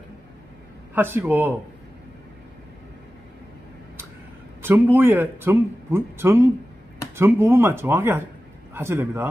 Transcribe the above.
하시고 전부의 전 부분만 정확하게 하셔야 됩니다.